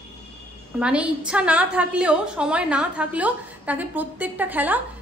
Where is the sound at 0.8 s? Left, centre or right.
Centre.